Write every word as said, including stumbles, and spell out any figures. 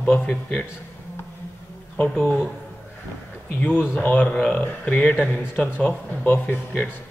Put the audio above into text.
Buf if gets. How to use or uh, create an instance of buf if gets.